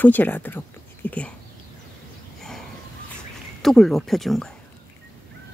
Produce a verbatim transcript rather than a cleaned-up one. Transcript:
충실하도록 이렇게 뚝을 높여준 거예요.